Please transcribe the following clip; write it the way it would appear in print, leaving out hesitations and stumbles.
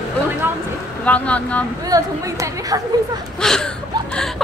Ừ, ngon chị. Ngon ngon ngon. Bây giờ chúng mình sẽ đi ăn pizza.